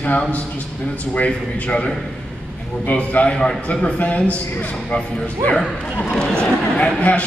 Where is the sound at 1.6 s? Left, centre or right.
Left.